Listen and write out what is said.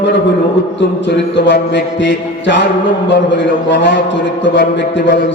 হইল উত্তম চরিত্রবান ব্যক্তি, 4 নম্বর হইল মহাচরিত্রবান ব্যক্তি। বলেন।